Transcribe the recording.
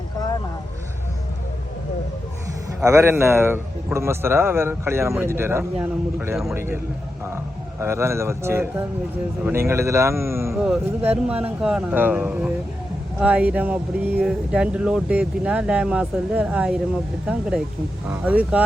காணாது. அவர் என்ன குடும்பஸ்தரா? அவர் கல்யாணம் முடிச்சிட்டாரா? கல்யாணம். கல்யாணம் முடிக்கல. அவர் தான் இதை வச்சு. அப்போ நீங்கள் இதெல்லாம் ஓ, இது வருமானம் காணாது. 1000 அப்படி ரெண்டு லோட்டு ஏற்றினா லே மாதத்துல 1000 அப்படி தான் கிடைக்கும். அது.